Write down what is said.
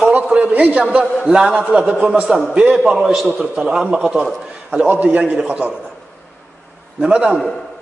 Haqorat qilyapti, eng kamida la'natlar deb qo'ymasdan beparvo eshitib o'tiribdi hamma qatori. Hali oddiy yangilik qatorida. Nimadan bu?